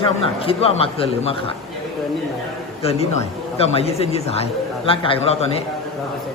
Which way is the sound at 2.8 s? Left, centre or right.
Left.